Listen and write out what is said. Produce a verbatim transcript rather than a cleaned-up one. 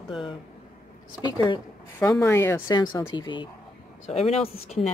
The speaker from my uh, Samsung T V. So everything else is connected.